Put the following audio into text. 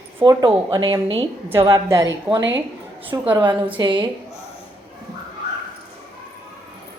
Photo અને એમની જવાબદારી, કોને શું કરવાનું છે.